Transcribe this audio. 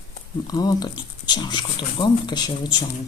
O, to ciężko tą gąbkę się wyciąga.